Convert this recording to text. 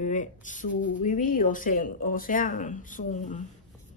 Su BB, o sea, su.